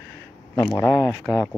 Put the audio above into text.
Namorar, ficar com